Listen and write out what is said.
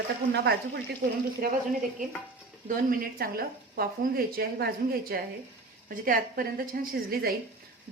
आता पुन्हा बाजू उलटी करून दुसऱ्या बाजूने देखील 2 मिनिट चांगलं वाफवून घ्यायचे आहे, भाजून घ्यायचे आहे, म्हणजे ते आतपर्यंत छान शिजली जाईल.